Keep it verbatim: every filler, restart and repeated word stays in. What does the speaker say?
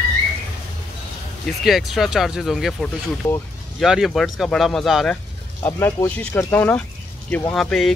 इसके extra charges होंगे photoshoot. तो यार ये बर्ड्स का बड़ा मज़ा आ रहा है। अब मैं कोशिश करता हूँ ना कि वहाँ पे एक।